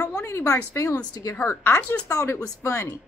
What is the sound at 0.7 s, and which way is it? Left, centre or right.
A woman's voice, left.